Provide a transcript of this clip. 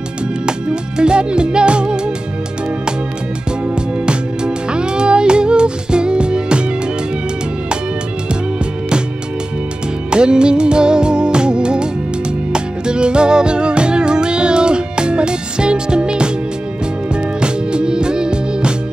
You let me know how you feel. Let me know if this love is really real. Well, it seems to me.